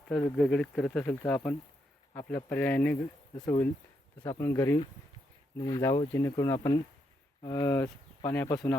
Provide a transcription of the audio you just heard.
तर गडगडीत करत असेल तर आपण आपल्या पर्यायाने जसं होईल तसं आपण घरी निघून जावं, जेणेकरून आपण पाण्यापासून.